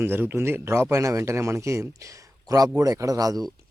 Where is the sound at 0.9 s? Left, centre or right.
Right.